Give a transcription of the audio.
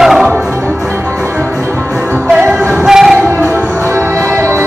There's a place.